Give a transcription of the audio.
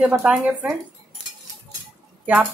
बताएंगे फ्रेंड्स कि आप।